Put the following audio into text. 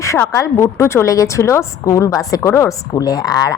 সকাল বুট্টু চলে গেছিলো স্কুল বাসে করে ওর স্কুলে, আর